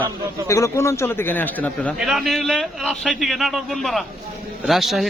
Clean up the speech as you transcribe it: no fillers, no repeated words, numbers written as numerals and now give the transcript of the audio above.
এগুলো কোন অঞ্চলে থেকে নিয়ে আসছেন আপনারা? এটা নিলে রাজশাহী থেকে, নাটোর বনপাড়া। রাজশাহী।